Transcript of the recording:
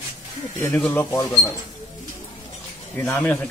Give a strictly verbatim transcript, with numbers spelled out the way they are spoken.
ఈ ఎన్నికల్లో పాల్గొన్నారు. ఈ నామినేషన్.